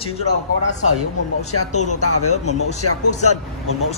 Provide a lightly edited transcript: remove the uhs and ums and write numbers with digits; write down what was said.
9 triệu đồng có đã sở hữu một mẫu xe Toyota Vios, một mẫu xe quốc dân, một mẫu.